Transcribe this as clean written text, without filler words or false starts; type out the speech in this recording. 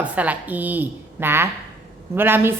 สระอีนะ เวลามี